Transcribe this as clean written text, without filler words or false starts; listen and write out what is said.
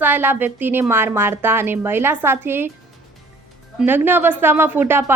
ફસાયેલા વ્યક્તિને માર મારતા અને મહિલા સાથે નગ્ન અવસ્થામાં ફોટા.